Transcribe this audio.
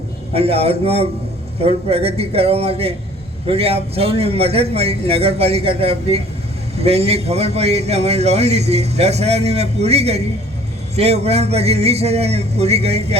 અને દાહોદમાં થોડી પ્રગતિ કરવા માટે થોડી આપ સૌની મદદ મળી નગરપાલિકા તરફથી. બેનની ખબર પડી એટલે અમે લોન લીધી. 10,000ની મેં પૂરી કરી. તે ઉપરાંત પછી 20,000ની પૂરી કરી.